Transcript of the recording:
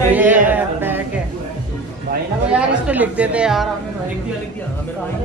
ये पैक है भाई। अब यार इस पे लिख देते यार आमिर भाई। लिख दिया।